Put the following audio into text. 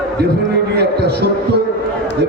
Definitely একটা সত্য।